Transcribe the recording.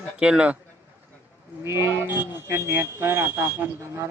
केलं. मी भूषण नेतकर. आता आपण जाणार.